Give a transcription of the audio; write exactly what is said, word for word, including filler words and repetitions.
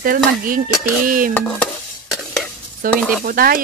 Till maging itim. So, hintay po tayo.